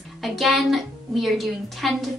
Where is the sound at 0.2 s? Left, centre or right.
Centre.